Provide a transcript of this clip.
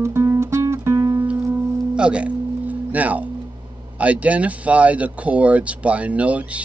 Okay, now identify the chords by notes